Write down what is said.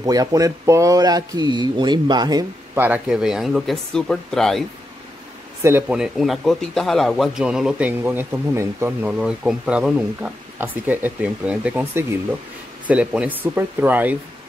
Voy a poner por aquí una imagen para que vean lo que es Super Thrive. Se le pone unas gotitas al agua. Yo no lo tengo en estos momentos, no lo he comprado nunca, así que estoy en planes de conseguirlo. Se le pone Super Thrive.